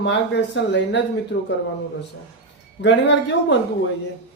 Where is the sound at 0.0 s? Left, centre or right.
Left.